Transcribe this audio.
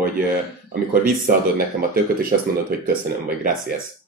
Hogy amikor visszaadod nekem a tököt, és azt mondod, hogy köszönöm, vagy gracias.